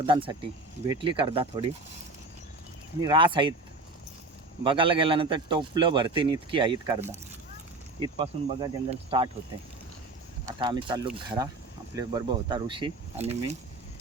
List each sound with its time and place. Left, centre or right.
0.0 s speech: centre
3.0 s speech: centre
4.6 s speech: centre
8.2 s speech: centre
10.4 s speech: centre